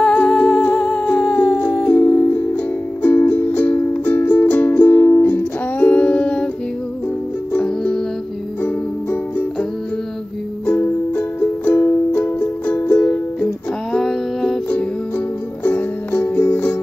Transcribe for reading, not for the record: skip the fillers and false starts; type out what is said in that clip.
And I love you, I love you, I love you. And I love you, I love you.